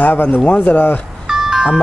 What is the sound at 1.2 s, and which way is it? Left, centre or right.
Music, centre.